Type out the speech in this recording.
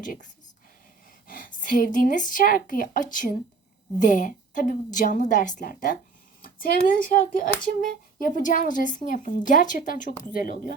Göreceksiniz. Sevdiğiniz şarkıyı açın ve tabii bu canlı derslerde sevdiğiniz şarkıyı açın ve yapacağınız resmi yapın. Gerçekten çok güzel oluyor.